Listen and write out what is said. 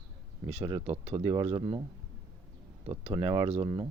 মিশরের তথ্য দেওয়ার জন্য, তথ্য নেওয়ার জন্য।